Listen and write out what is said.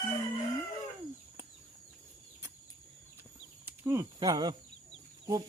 แซ่บเลย กรุบ